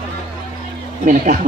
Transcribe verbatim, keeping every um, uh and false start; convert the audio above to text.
Mene.